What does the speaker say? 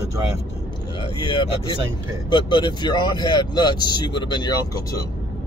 Drafted. Yeah, at the same pick. But if your aunt had nuts, she would have been your uncle too.